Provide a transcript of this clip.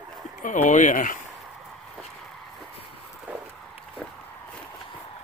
Oh yeah.